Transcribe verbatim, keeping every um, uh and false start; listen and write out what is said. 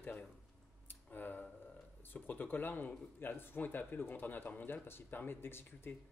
Ethereum. Euh, ce protocole-là a souvent été appelé le grand ordinateur mondial parce qu'il permet d'exécuter.